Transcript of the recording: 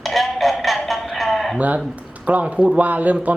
เริ่มต้นการตั้งค่า เมื่อกล้องพูดว่าเริ่มต้น